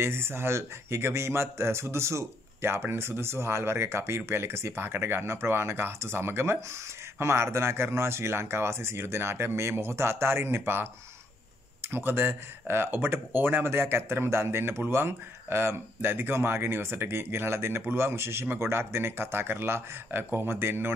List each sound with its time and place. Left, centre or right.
0.0 s speech: right